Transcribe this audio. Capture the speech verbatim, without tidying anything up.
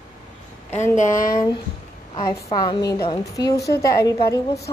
And then I found me the infuser that everybody was